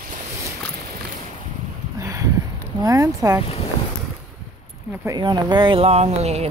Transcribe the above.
One sec. I'm going to put you on a very long lead.